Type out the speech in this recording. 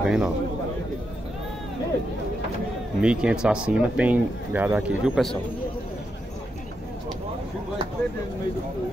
Vendo, ó. 1.500 acima tem gado aqui, viu, pessoal?